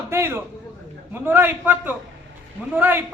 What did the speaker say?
15, 320, 320.